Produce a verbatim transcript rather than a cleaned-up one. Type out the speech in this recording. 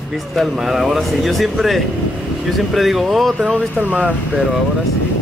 Vista al mar, ahora sí. Yo siempre, yo siempre digo, oh, tenemos vista al mar, pero ahora sí.